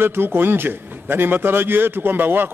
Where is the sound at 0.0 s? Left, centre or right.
Right.